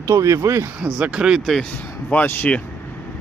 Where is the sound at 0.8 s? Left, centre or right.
Centre.